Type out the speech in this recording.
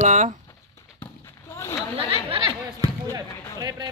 ឡា។